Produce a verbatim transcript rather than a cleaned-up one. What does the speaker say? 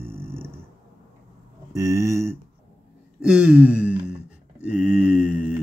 Uh, uh, uh.